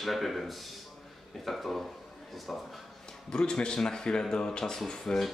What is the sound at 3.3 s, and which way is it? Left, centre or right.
A man's voice, left.